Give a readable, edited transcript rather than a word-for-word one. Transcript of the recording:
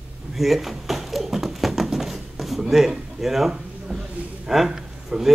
From here, from there, you know? Huh? From there.